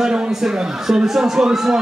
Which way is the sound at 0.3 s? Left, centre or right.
Centre.